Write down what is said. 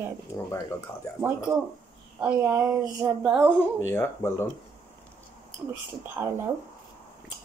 Oh, very good, God, yeah. Michael Oyarzabal. Yeah, well done. Crystal Parlo.